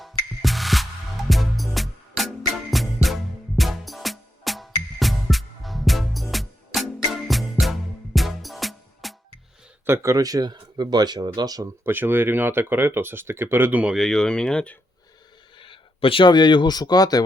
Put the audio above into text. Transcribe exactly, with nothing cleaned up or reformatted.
Так, коротше, ви бачили, да, що почали рівняти корито, все ж таки передумав я його міняти. Почав я його шукати.